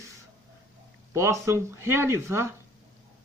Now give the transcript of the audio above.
Possam realizar.